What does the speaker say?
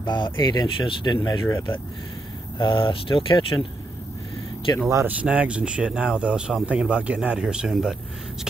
About 8 inches. Didn't measure it, but still catching. Getting a lot of snags and shit now though, so I'm thinking about getting out of here soon, but it's